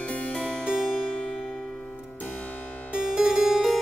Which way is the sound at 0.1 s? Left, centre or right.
Left.